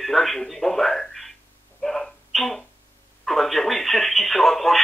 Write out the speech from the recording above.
C'est là que je me dis, bon ben, tout, comment dire, oui, c'est ce qui se rapproche.